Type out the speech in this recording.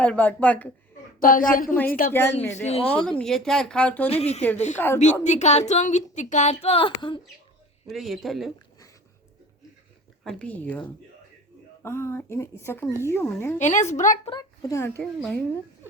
Bak bak. Bak Tavşan aklıma hiç gelmedi. kitapların üstüne Oğlum yeter, kartonu bitirdin. Karton Bitti karton, bitti karton. Böyle yeterli. Hadi bir yiyor. Aa, sakın yiyor mu ne? Enes bırak bırak. Bu nerede? Bakayım ne?